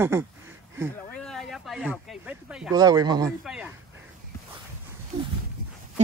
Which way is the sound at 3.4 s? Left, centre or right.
Centre.